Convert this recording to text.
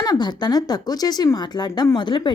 తన భర్తను తక్కువ చేసి మాట్లాడడం మొదలు.